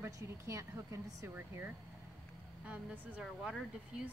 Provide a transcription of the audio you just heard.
But you can't hook into sewer here. This is our water diffuser.